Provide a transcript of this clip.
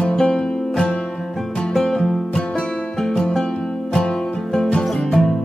(no speech)